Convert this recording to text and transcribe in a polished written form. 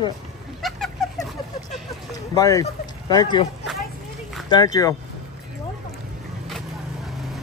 Bye. Thank you. Thank you.